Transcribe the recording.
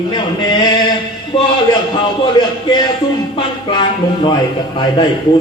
แน่วแน่บ่เลือกเฒ่าบ่เลือกแก่ซุ่มปั้นกลางหนุ่มหน่อยก็ตายได้ผู้